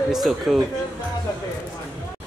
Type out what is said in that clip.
It's so cool.